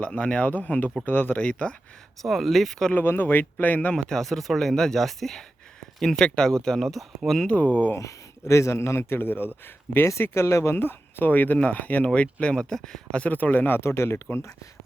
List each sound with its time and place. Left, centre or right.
0.0 s speech: left
1.4 s speech: left
2.2 s speech: centre
2.9 s speech: left
3.9 s speech: centre
7.4 s speech: left
7.9 s a man's voice: left
10.2 s speech: left
10.8 s speech: left; by 13.2 s centre
13.2 s speech: left
13.8 s speech: left